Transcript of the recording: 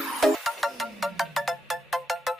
(no speech)